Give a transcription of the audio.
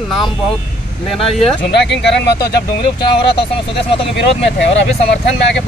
नाम बहुत लेना ही है। झुमरा किंग करण महतो जब डुमरी उपचुनाव हो रहा था उस समय सुदेश महतो के विरोध में थे और अभी समर्थन में आके।